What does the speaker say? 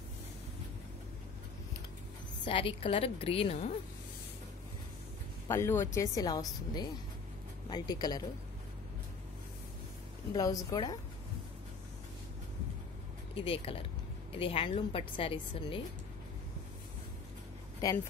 Sari colour green, పళ్ళు వచ్చేసి ఇలా వస్తుంది, multi colour. Blouse కూడా ఇదే కలర్. ఇది హ్యాండ్లూమ్ పట్టు శారీస్ అండి. 10.